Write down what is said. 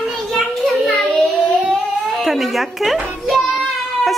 Meine Jacke, Mami. Deine Jacke? Ja. Was